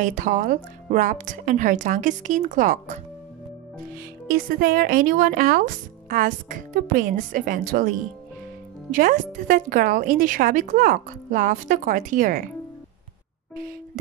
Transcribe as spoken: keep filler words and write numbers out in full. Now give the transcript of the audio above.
Hall, wrapped in her donkey skin cloak. "Is there anyone else?" asked the prince eventually. "Just that girl in the shabby cloak," laughed the courtier.